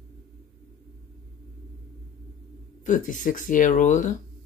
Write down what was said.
36-year-old.